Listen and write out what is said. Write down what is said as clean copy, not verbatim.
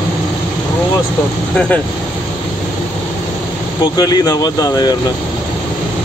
Просто по коліна вода, наверное.